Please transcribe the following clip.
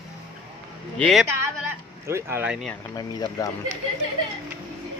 ยิบ การ์ดไปแล้ว เฮ้ยอะไรเนี่ยทำไมมีดำๆ